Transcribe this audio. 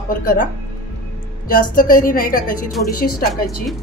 वापर करा. जास्त कैरी नाही टाकायची, थोडीशीच टाकायची.